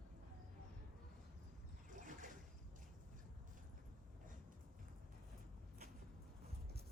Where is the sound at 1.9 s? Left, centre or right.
Right.